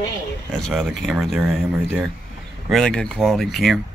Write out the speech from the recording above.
That's my other camera. There I am right there. Really good quality camera.